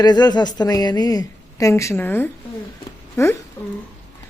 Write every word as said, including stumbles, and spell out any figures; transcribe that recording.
Results వస్తున్నాయి అని టెన్షనా?